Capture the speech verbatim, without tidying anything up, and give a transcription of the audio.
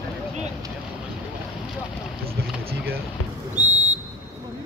تصبح النتيجة.